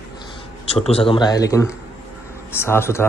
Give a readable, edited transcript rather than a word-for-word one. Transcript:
छोटू सा कमरा है लेकिन साफ सुथरा।